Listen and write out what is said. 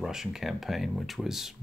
Russian campaign, which was